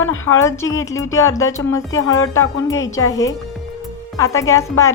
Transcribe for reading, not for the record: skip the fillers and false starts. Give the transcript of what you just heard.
पण हळद जी घेतली होती अर्धा चम्मच, ती हळद टाकून घ्यायची आहे. आता गॅस बारीक.